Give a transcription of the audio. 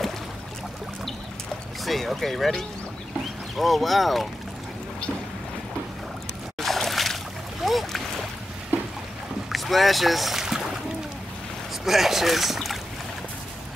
Let's see. Okay, ready? Oh, wow. Splashes. Splashes.